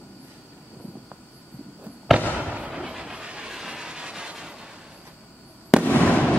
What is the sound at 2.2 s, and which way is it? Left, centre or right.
Fireworks, left.